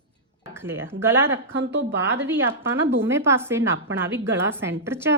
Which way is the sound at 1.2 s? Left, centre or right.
Right.